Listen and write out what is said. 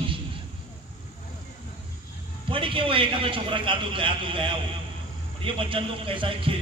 पढ़ के वो एखादा छोकरा का तो गया तो गया वो, पण ये बच्चा लोग कैसा है, खेल।